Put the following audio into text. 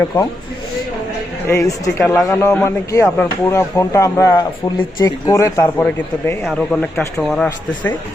এরকম এই স্টিকার লাগানো মানে কি আপনার পুরো ফোনটা আমরা ফুললি চেক করে তারপরে কিন্তু নেই। আরও অনেক কাস্টমার আসতেছে।